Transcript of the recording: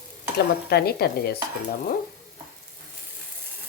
ఇట్లా మొత్తాన్ని టర్న్ చేసుకుందాము.